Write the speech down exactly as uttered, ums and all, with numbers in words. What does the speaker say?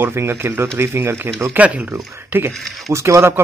Four finger खेल रहे हो, थ्री फिंगर खेल रहे हो, क्या खेल रहे हो, ठीक है। उसके बाद आपका।